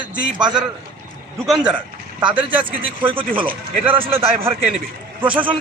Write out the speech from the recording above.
যেই বাজার দোকান যারা, তাদের যে আজকে যে ক্ষয়ক্ষতি হলো, এটার আসলে দায়ভার কে নেবে? প্রশাসন।